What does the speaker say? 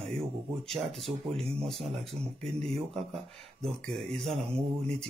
Yo okoko chat soki olingi mwasi alakisa mopende yo kaka. Donc eza nango neti.